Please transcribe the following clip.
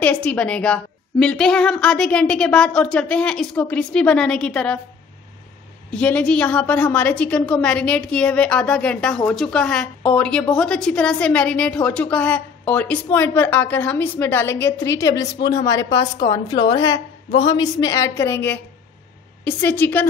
Tasty बनेगा। मिलते हैं हम आधे घंटे के बाद और चलते हैं इसको क्रिस्पी बनाने की तरफ। ये लें जी, यहाँ पर हमारे चिकन को मैरिनेट किए हुए आधा घंटा हो चुका है और ये बहुत अच्छी तरह से मैरिनेट हो चुका है। और इस पॉइंट पर आकर हम इसमें डालेंगे 3 टेबलस्पून हमारे पास कॉर्नफ्लोर है, वो हम इसमें ऐड करेंगे। इससे चिकन